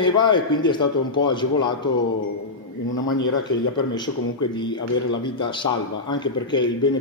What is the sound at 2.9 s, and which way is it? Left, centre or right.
Speech, left.